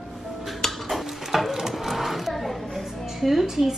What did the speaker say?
2 teaspoons.